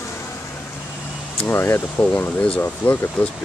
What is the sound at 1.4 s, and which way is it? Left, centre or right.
Speech, left.